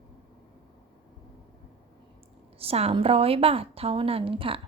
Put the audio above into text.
300 บาทเท่านั้นค่ะ